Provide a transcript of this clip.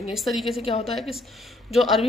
इस तरीके से क्या होता है कि जो अरबी।